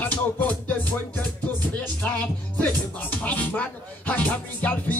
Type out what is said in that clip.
I no run them going get to play clap. Say them a bad man, I carry girl fi.